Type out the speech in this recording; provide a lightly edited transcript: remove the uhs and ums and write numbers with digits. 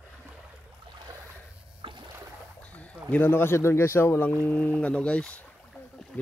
Ginano kasi doon guys, oh, walang ano guys.